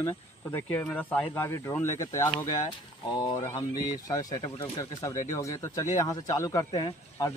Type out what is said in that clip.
तो देखिए मेरा शाहिद भाई भी ड्रोन लेके तैयार हो गया है और हम भी सब सेटअप वेटअप करके सब रेडी हो गए। तो चलिए यहाँ से चालू करते हैं और।